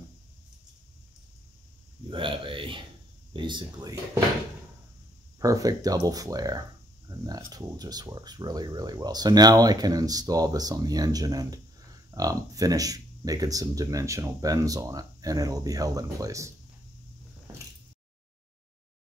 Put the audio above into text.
You have a basically perfect double flare, and that tool just works really, really well. So now I can install this on the engine and finish making some dimensional bends on it, and it'll be held in place.